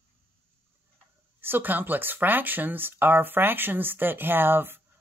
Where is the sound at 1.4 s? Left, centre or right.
Right.